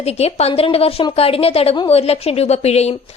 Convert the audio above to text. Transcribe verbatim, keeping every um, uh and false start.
പ്രതിക്ക് പന്ത്രണ്ട് വർഷം കഠിന തടവും ഒരു ലക്ഷം രൂപ പിഴയും.